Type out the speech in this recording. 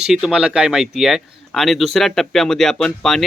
तुम्हाला काय माहिती आहे आणि दुसऱ्या टप्प्यामध्ये आपण पाण्या.